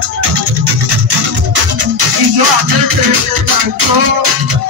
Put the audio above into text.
Ìjọ àkékè àìjọ.